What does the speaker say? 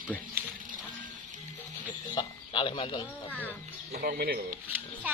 Sak kalih manten. Rong menit lho.